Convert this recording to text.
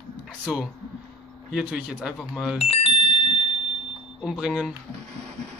So, hier tue ich jetzt einfach mal umbringen.